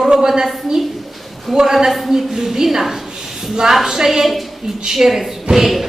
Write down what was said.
Хвора на СНІД людина слабшає і через деякий.